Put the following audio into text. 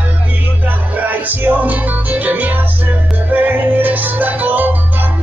Maldita traición que me hace beber esta copa.